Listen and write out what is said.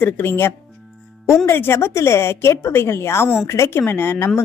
இருக்கிறீங்க. உங்கள் ஜெபத்துல கேட்பவைகள் யாவும் கிடைக்கும் என நம்புங்க.